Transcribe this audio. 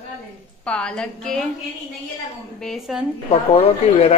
पालक के, बेसन पकौड़ों की।